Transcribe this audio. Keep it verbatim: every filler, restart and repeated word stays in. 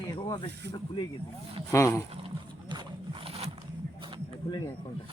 ও বেশ কিন্তু খুলে গেছে। হ্যাঁ হ্যাঁ। খুলে নিয়ে।